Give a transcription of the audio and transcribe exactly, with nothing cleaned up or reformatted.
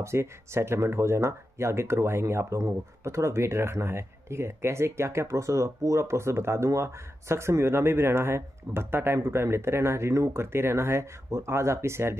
से सेटलमेंट हो जाना या आगे करवाएंगे आप लोगों को, पर थोड़ा वेट रखना है, ठीक है। कैसे क्या क्या प्रोसेस होगा पूरा प्रोसेस बता दूंगा। सक्षम योजना में भी रहना है, भत्ता time to time लेते रहना है, रिन्यू करते रहना है और आज आपकी सैलरी।